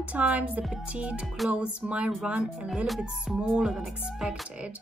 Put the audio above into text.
Sometimes the petite clothes might run a little bit smaller than expected.